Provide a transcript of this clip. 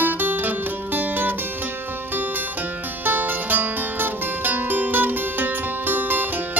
(no speech)